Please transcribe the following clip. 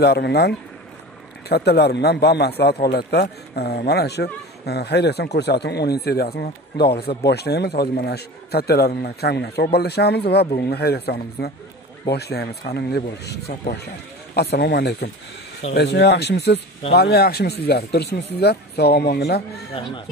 Bilan kattalar bilan bamaslahat holatda mana shu xayr ehson ko'rsatuvi 10-seriyasini xudo xohlasa boshlaymiz. Hozir mana shu kattalar bilan kamgina suhbatlashamiz va bugungi xayr ehsonimizni boshlaymiz. Qani ne bo'lsa boshladik. Assalomu alaykum. Raismi, yaxshimisiz? Barmi yaxshimisizlar? Durustmisizlar? Sog' omongina. Rahmat.